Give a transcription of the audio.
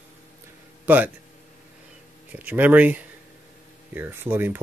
But you got your memory, your floating point.